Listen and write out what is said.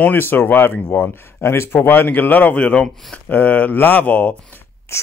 Only surviving one, and it's providing a lot of lava.